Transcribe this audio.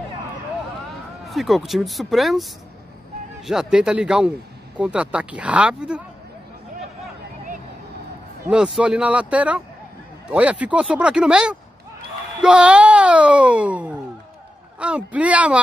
Ficou com o time dos Supremos. Já tenta ligar um contra-ataque rápido. Lançou ali na lateral. Olha, ficou, sobrou aqui no meio. Gol! Amplia mais.